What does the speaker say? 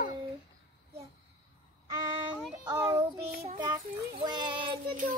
Yeah. And I'll be back when.